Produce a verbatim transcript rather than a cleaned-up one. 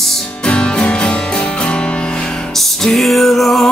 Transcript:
Still.